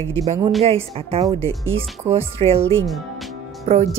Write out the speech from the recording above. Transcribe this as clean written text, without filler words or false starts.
Lagi dibangun guys, atau the East Coast Rail Link. Project.